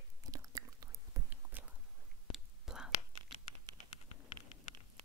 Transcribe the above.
Inaudible whispering plus. Plus.